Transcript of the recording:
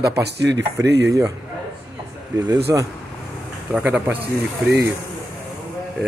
Da pastilha de freio aí, ó. Beleza? Troca da pastilha de freio.